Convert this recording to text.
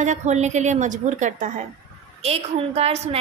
खोलने के लिए मजबूर करता है। एक हुंकार सुनाई।